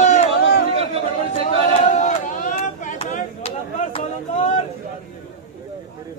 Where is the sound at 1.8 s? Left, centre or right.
Left.